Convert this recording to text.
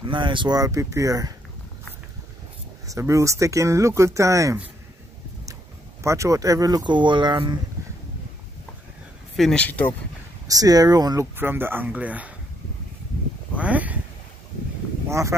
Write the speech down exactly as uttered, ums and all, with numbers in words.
Nice wall prepare. So Bruce taking little time. Patch out every little wall and finish it up. See around look from the angle here. Why? One.